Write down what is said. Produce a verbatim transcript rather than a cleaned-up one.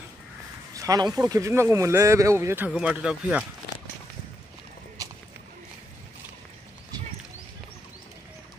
सानावनो फट' खेबजोबनांगौमोनलै बे अबेजों थांखो माथो दाबो फैया।